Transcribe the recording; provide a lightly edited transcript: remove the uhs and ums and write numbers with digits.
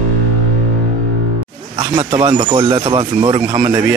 أحمد طبعا بقول الله طبعا في المورج محمد نبيه.